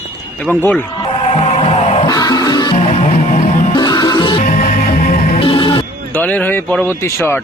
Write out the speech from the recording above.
এবং গোল। দলের হয়ে পরবর্তী শট।